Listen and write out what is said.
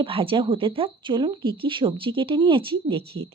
ভাজা হতে থাক, চলুন কী কী সবজি কেটে নিয়েছি দেখিয়ে দিই।